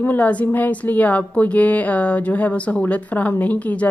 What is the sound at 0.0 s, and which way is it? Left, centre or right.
Speech, left.